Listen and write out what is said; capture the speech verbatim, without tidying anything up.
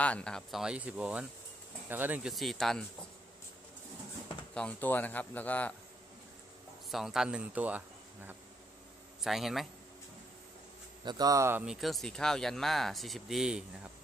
านนะครับ สองร้อยยี่สิบ โวลต์ แล้วก็ หนึ่งจุดสี่ ตัน สอง ตัวนะครับ แล้วก็ สอง ตัน หนึ่ง ตัวนะครับ แสงเห็นไหม แล้วก็มีเครื่องสีข้าวยันมา สี่สิบ ดี นะครับ